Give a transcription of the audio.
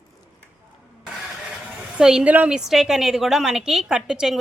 So ఇందులో mistake అనేది కూడా మనకి కట్టు చెంగు.